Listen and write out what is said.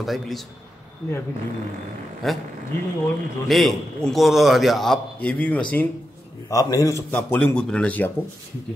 बताइए प्लीज़। नहीं, अभी ली नहीं है। हैं? जी नहीं, और भी दोस्त। नहीं, उनको तो दिया। आप EVM machine आप नहीं ले सकता, पोलिंग बूथ पर रहना चाहिए आपको। ठीक है।